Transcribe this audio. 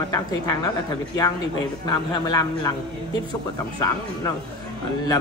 Trong khi thằng đó là thằng Việt Dân đi về Việt Nam 25 lần tiếp xúc với Cộng sản, nó là.